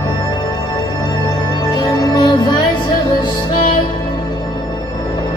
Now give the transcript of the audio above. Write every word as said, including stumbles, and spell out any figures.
Immer weitere Streifen.